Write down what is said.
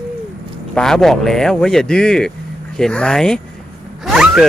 ป๋าบอกแล้วว่าอย่าดื้อ เห็นไหม มันเกิด